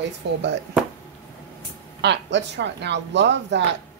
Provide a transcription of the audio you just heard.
Wasteful, but all right, let's try it now. I love that.